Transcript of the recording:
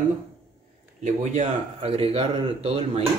Le voy a agregar todo el maíz.